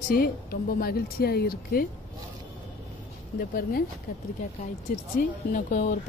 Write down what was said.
ரொம்ப மகிழ்ச்சியாக இருக்குது. இந்த பாருங்க, கத்திரிக்காய் காய்ச்சிருச்சு. இன்னும் ஒரு